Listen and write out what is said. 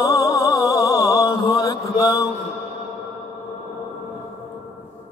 Allahu Ekber.